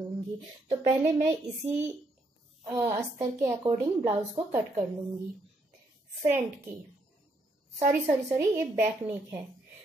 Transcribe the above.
लूँगी। तो पहले मैं इसी अस्तर के अकॉर्डिंग ब्लाउज को कट कर लूँगी। फ्रंट की, सॉरी, ये बैक नेक है।